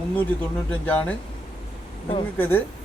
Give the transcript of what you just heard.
395 ആണ്. നിങ്ങൾക്കിത്.